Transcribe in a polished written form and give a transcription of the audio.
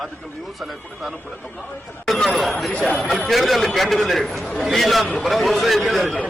ಅದಕ್ಕೆ ನೀವು ಸಲಹೆ ಕೊಡಿ, ನಾನು ಕೂಡ ಗಮನ. ಅಲ್ಲಿ ಕೇಳಿದೆ, ಅಲ್ಲಿ ಕ್ಯಾಂಟೀನಲ್ಲಿ ಟೀ ಇಲ್ಲ ಅಂದ್ರು, ಬರೀ ದೋಸೆ ಇದೆ ಅಂದ್ರು.